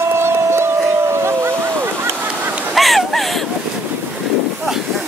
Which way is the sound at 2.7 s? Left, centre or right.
Centre.